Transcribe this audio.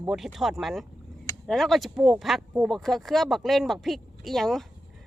บดเฮ็ดทอดมัน แล้วเราก็จะปลูกผักปลูกบักเขือเครือบักเล่นบักพริกอีหยัง